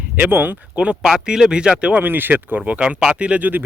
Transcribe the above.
এবং কোনো পাতিলে ভিজাতেও আমি নিষেধ করব, কারণ পাতিলে যদি